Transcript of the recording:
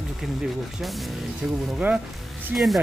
좋겠는데 이거 옵션. 네, 재고 번호가 CN-